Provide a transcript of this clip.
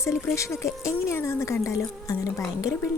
സെലിബ്രേഷനൊക്കെ എങ്ങനെയാണെന്ന് കണ്ടാലോ. അങ്ങനെ ഭയങ്കര.